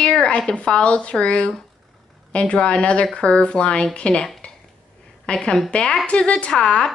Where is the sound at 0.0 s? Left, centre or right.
Centre.